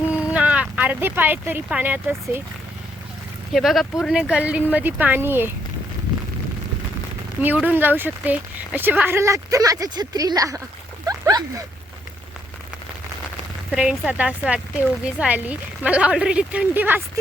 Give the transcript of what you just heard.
ना, अर्धे पाय तरी पाण्यातच आहे. हे बघा, पूर्ण गल्लींमध्ये पाणी आहे. मी उडून जाऊ शकते, असे वारं लागते माझ्या छत्रीला. फ्रेंड्स, आता असं वाटते उगीच आली. मला ऑलरेडी थंडी वाजते.